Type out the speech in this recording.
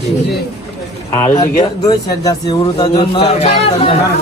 আর এদিকে দুই set jersey উড়ুতার জন্য।